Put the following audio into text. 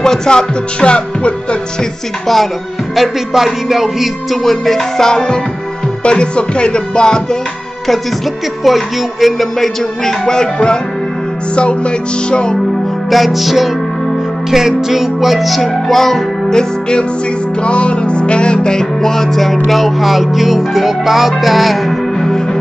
What's out the trap with the cheesy bottom? Everybody know he's doing it solemn, but it's okay to bother, cause he's looking for you in the major way, bruh. So make sure that you can do what you want. It's MC's Goners, and they want to know how you feel about that.